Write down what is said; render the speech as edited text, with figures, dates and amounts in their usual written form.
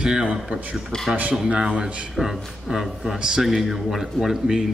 Talent, but your professional knowledge of singing and what it means.